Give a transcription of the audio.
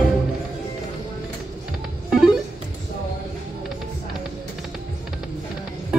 So I need to know what his size is.